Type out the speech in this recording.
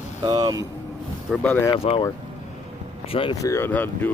For about a half hour, trying to figure out how to do